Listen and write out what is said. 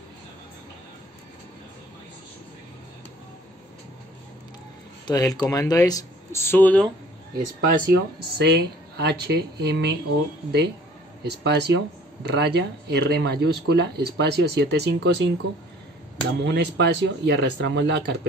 Entonces el comando es sudo espacio chmod espacio raya R mayúscula espacio 755, damos un espacio y arrastramos la carpeta.